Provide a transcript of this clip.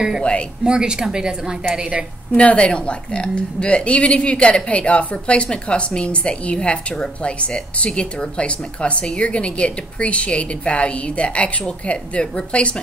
Away. Mortgage company doesn't like that either. No, they don't like that. But even if you've got it paid off, replacement cost means that you have to replace it to get the replacement cost. So you're going to get depreciated value. The replacement